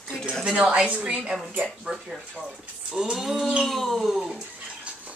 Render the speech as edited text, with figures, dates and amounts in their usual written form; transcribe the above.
Vanilla ice cream and would get root beer floats. Ooh.